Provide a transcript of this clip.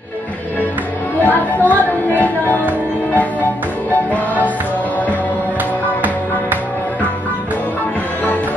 Kum a sawt um ngei lo.